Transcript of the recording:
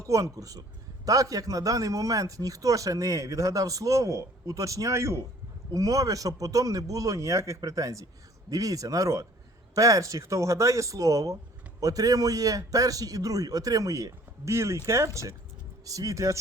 Конкурсу. Так як на даний момент ніхто ще не відгадав слово, уточняю умови, щоб потім не було ніяких претензій. Дивіться, народ. Перший, хто вгадає слово, отримує, перший і другий отримує білий кепчик, світлячок.